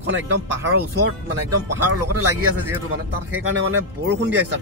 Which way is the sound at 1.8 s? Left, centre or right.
Right.